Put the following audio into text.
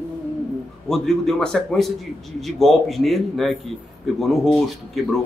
O Rodrigo deu uma sequência de golpes nele, né, que pegou no rosto, quebrou.